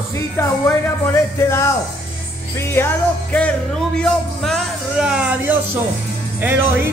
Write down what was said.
Cosita buena por este lado. Fijaros qué rubio más rabioso. El ojito.